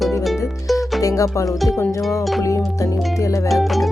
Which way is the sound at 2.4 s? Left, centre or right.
Left.